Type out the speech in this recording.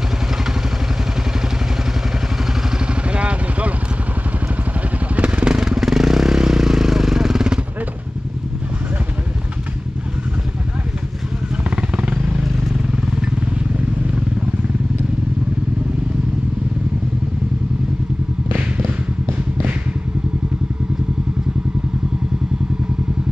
Era de un solo.